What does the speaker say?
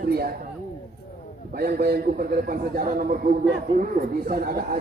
Pria. Bayang-bayang umpan ke depan secara nomor punggung 20. Di sana ada.